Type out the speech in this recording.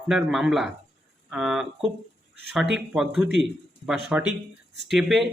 আপনার মামলা খুব সঠিক পদ্ধতি বা সঠিক স্টেপে।